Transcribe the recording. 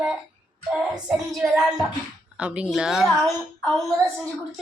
செஞ்சு விளாண்டோம். அப்படிங்களா? இது அவங்க தான் செஞ்சு கொடுத்து.